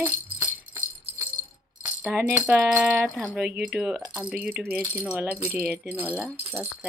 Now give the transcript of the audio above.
धन्यवाद। हाम्रो युट्युब हेरिदिनु होला, भिडियो हेरिदिनु होला, सब्सक्राइब।